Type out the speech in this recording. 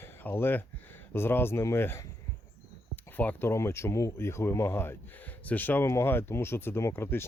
Але з різними факторами, чому їх вимагають. США вимагають, тому що це демократична.